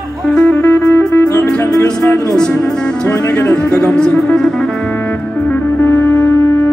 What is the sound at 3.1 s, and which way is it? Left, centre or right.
Music, left.